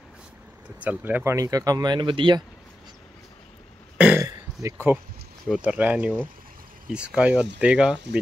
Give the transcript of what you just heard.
तो चल रहा है पानी का काम है ना बढ़िया। देखो, यो उतर रहा है न्यू, इसका यो अद्धे का।